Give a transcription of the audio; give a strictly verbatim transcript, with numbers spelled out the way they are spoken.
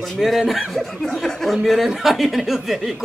मेरे ना और मेरे ना ये नहीं तेरी।